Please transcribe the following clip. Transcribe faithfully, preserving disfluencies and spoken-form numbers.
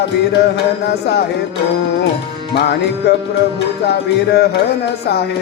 विरह न साहे तो, माणिक प्रभूचा विरह न साहे.